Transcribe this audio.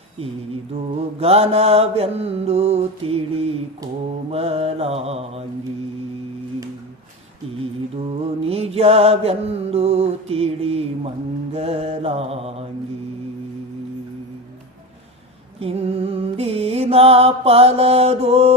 ಇದು ಘನವೆಂದು ತಿಳಿ ಕೋಮಲಾಂಗಿ, ಇದು ನಿಜವೆಂದು ತಿಳಿ ಮಂಗಲಾಂಗಿ. ಹಿಂದಿನ ಫಲದೋ.